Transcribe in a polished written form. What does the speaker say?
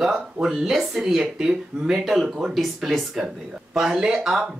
वो less reactive metal को displace कर देगा। पहले आप